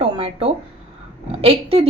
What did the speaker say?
tomato 1 ते